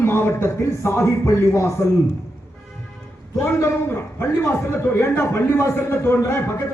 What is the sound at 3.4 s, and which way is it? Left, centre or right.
A man's voice, left.